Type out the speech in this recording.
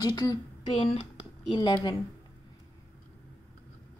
Digital pin 11.